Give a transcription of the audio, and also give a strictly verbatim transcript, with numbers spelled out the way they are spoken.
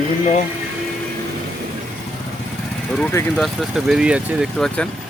বিভিন্ন রুটে কিন্তু আস্তে আস্তে বেরিয়ে যাচ্ছে, দেখতে পাচ্ছেন।